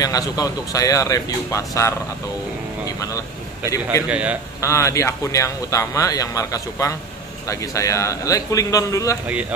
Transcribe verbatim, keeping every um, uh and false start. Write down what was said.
Yang nggak suka untuk saya review pasar atau Hmm. gimana lah. Jadi mungkin Review harga ya. Ah, di akun yang utama yang Markas Cupang lagi saya lagi cooling down dulu lah. Lagi.